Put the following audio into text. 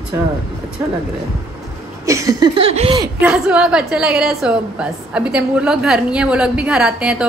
अच्छा लग रहा है। कासुमा को अच्छा लग रहा है। सो बस अभी तैमूर लोग घर नहीं है, वो लोग भी घर आते हैं तो।